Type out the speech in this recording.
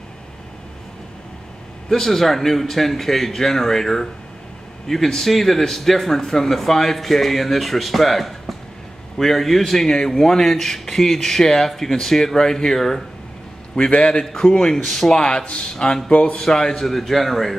This is our new 10K generator. You can see that it's different from the 5K in this respect. We are using a 1-inch keyed shaft. You can see it right here. We've added cooling slots on both sides of the generator.